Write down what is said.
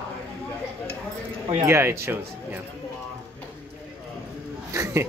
Oh, yeah. Yeah, it shows. Yeah.